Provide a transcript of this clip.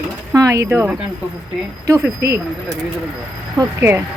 ಹಾಂ, ಇದು? 250. 250. Reusable. Okay.